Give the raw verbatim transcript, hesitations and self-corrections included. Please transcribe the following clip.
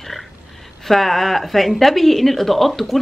ف... فانتبهي ان الاضاءات تكون.